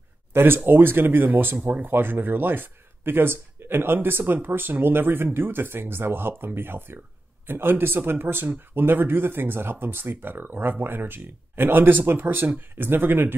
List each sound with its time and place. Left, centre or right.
0.3 s speech: right